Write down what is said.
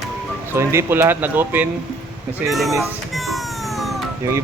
So hindi po lahat nag-open kasi Lunes. Yung